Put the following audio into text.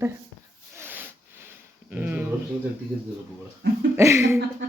റോസ്റ്റിൽ തട്ടിക്കരുത്.